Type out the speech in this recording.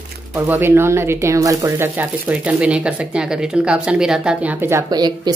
और वो भी non returnable product, आप इसको रिटर्न भी नहीं कर सकते हैं। अगर रिटर्न का ऑप्शन भी रहता है तो यहाँ पे जो आपको एक पीस।